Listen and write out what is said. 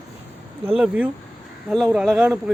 நல்ல வியூ, நல்ல ஒரு அழகான பகுதி.